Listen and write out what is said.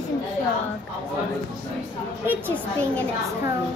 Frog. It's just being in its home.